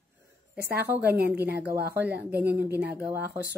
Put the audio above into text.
Basta ako, ganyan ginagawa ko lang, ganyan yung ginagawa ko. So,